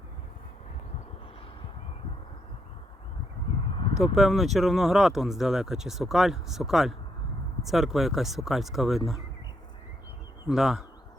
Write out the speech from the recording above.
То, певно, Червоноград он здалека, чи Сокаль. Сокаль. Церква якась сокальська видно. Да.